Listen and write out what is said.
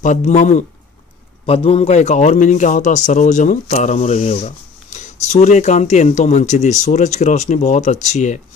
पद्ममु, पद्ममु का एक और मीनिंग क्या होता? सरोजमु तारमु होगा। सूर्यकांति ఎంతో మంచిది, सूरज की रोशनी बहुत अच्छी है।